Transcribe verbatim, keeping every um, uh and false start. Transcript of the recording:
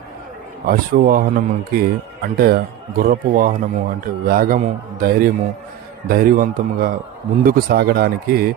అశ్వవాహనముకి అంటే గుర్రపు వాహనము అంటే వేగము, ధైర్యము, ధైర్యవంతముగా ముందుకు సాగడానికి.